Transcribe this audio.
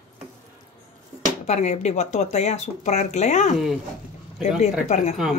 பாருங்க எப்படி ஒத்த ஒத்தையா சூப்பராக இருக்கு இல்லையா? எப்படி இருக்கு பாருங்க.